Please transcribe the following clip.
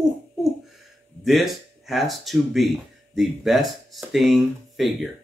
This has to be the best Sting figure.